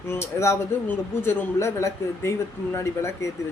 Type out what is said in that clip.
ஏதாவது உங்கள் பூஜை ரூமில் விளக்கு, தெய்வத்துக்கு முன்னாடி விளக்கு ஏற்றி.